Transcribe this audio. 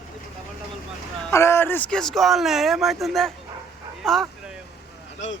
అరే రిస్క్ తీసుకోవాలనే ఏమవుతుంది? ఆ? హలో.